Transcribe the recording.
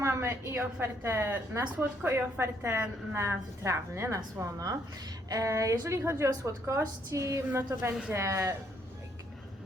Mamy i ofertę na słodko, i ofertę na wytrawnie, na słono. Jeżeli chodzi o słodkości, no to będzie.